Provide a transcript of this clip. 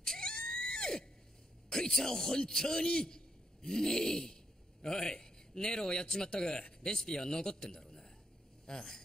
こいつは本当にねえ。おい、ネロをやっちまったが、レシピは残ってんだろうな。ああ。